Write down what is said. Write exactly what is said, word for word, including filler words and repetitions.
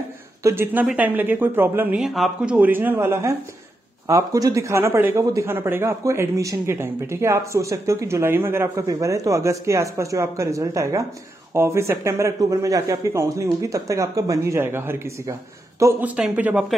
तो जितना भी टाइम लगे कोई प्रॉब्लम नहीं है। आपको जो ओरिजिनल वाला है आपको जो दिखाना पड़ेगा वो दिखाना पड़ेगा आपको एडमिशन के टाइम पे, ठीक है। आप सोच सकते हो कि जुलाई में अगर आपका पेपर है तो अगस्त के आसपास जो आपका रिजल्ट आएगा और फिर सितंबर अक्टूबर में जाके आपकी काउंसलिंग होगी, तब तक आपका बन ही जाएगा हर किसी का। तो उस टाइम पे जब आपका